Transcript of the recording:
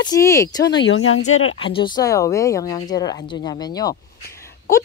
아직 저는 영양제를 안 줬어요. 왜 영양제를 안 주냐면요, 꽃